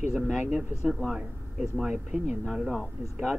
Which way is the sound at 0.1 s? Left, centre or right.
Centre.